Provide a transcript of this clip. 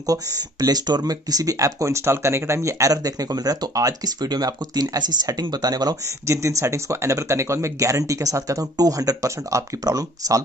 को play store में किसी भी ऐप को इंस्टॉल करने के टाइम ये एरर देखने को मिल रहा है। तो आज की इस वीडियो में आपको तीन ऐसी सेटिंग बताने वाला हूं, जिन तीन सेटिंग्स को एनेबल करने के बाद मैं गारंटी के साथ कहता हूं 200% आपकी प्रॉब्लम सॉल्व।